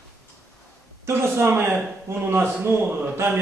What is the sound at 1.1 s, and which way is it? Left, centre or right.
A man's voice, right.